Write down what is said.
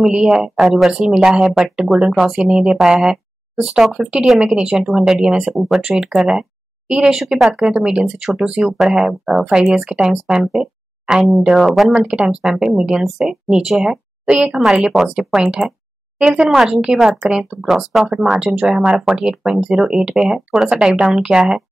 मिली है, रिवर्सल मिला है, but golden cross ये नहीं दे पाया है। तो स्टॉक 50 DMA के नीचे 200 DMA से ऊपर ट्रेड कर रहा है। पी रेशियो की बात करें तो मीडियन से छोटू सी ऊपर है 5 इयर्स के टाइम स्पैन पे, एंड 1 मंथ के टाइम स्पैन पे मीडियन से नीचे है। तो ये एक हमारे लिए पॉजिटिव पॉइंट है। Sales and margin की बात करें तो gross profit margin जो है हमारा 48.08 पे है, थोड़ा सा डाइव डाउन किया है।